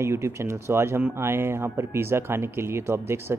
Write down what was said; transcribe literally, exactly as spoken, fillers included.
YouTube channel. सो आज हम आए हैं यहाँ पर पिज़्ज़ा खाने के लिए। तो आप देख सकते।